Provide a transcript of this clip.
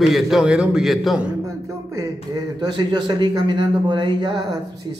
Billetón, era un billetón. Entonces yo salí caminando por ahí ya, si.